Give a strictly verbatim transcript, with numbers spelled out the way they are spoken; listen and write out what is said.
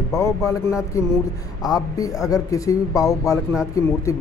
बाबा बालकनाथ की मूर्ति, आप भी अगर किसी भी बाबा बालकनाथ की मूर्ति।